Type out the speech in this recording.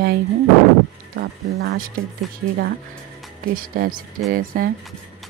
आई हूँ, तो आप लास्ट तक देखिएगा किस टाइप से ड्रेस है।